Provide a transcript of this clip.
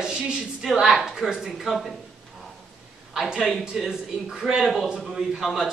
She should still act Kirst and Company. I tell you, 'tis incredible to believe how much